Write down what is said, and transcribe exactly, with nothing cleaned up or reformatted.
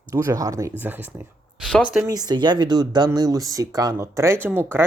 Дуже гарний захисник. Шосте місце я віддаю Данилу Сікану, третьому.